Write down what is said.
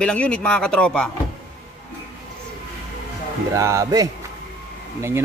Kabilang unit, mga katropa. Grabe. Tingnan nyo.